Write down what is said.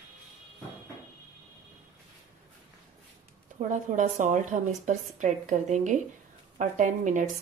थोड़ा थोड़ा सॉल्ट हम इस पर स्प्रेड कर देंगे और 10 मिनट्स।